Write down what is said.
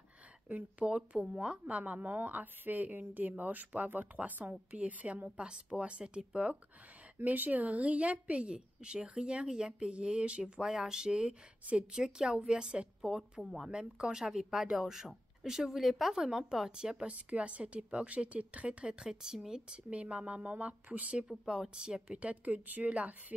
une porte pour moi. Ma maman a fait une démarche pour avoir 300 roupies et faire mon passeport à cette époque. Mais j'ai rien payé. J'ai rien, rien payé. J'ai voyagé. C'est Dieu qui a ouvert cette porte pour moi, même quand j'avais pas d'argent. Je voulais pas vraiment partir parce que à cette époque, j'étais très, très, très timide. Mais ma maman m'a poussée pour partir. Peut-être que Dieu l'a fait.